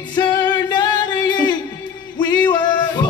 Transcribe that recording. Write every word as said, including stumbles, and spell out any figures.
Eternity, we were.